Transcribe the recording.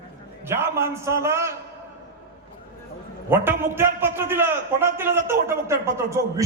ज्या माणसाला वटमुक्त्यार पत्र दिलं, कोणाला दिलं जातं वटमुक्त्यार पत्र? जो.